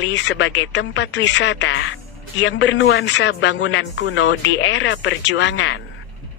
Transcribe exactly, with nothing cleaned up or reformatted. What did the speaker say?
Sebagai tempat wisata yang bernuansa bangunan kuno di era perjuangan.